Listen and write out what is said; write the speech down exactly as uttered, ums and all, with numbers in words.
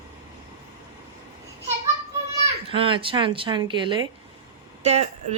हे बघ मम्मा. हा, छान छान केलंय त्या.